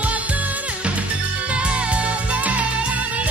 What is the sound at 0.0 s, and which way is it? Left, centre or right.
Music, right.